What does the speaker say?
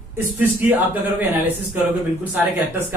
इस फिश की आप क्या करोगे, एनालिसिस करोगे, बिल्कुल सारे कैरेक्टर्स का।